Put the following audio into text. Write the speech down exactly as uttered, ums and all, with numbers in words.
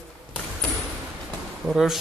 Хорошо.